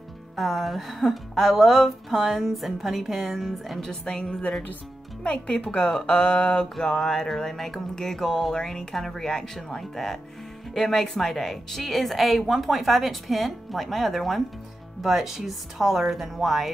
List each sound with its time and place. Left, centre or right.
0.4 s speech: centre
3.8 s music: centre
5.2 s speech: left
7.0 s a sound: centre
7.5 s music: centre
8.5 s a sound: centre
8.9 s music: centre
10.7 s speech: centre
15.0 s a woman's voice: centre